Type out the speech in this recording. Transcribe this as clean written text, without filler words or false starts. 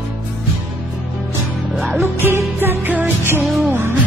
Lalu kita kecewa.